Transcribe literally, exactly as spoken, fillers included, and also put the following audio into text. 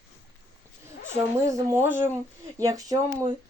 Що ми зможемо, якщо ми.